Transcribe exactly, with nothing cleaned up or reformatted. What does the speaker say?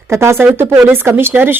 તથા સંયુક્ત police commissioner.